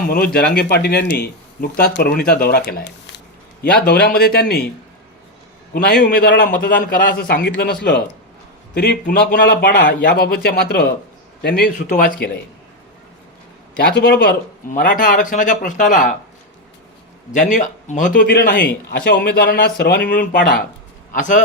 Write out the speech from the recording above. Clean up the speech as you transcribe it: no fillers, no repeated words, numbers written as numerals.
मनोज जरांगे पाटील यांनी नुकताच परभणीचा दौरा केला आहे. या दौऱ्यामध्ये त्यांनी कुणाही उमेदवाराला मतदान करा असं सांगितलं नसलं तरी कुणाकुणाला पाडा याबाबतच्या मात्र त्यांनी सुतोवाच केलं आहे. त्याचबरोबर मराठा आरक्षणाच्या प्रश्नाला ज्यांनी महत्त्व दिलं नाही अशा उमेदवारांना सर्वांनी मिळून पाडा असं.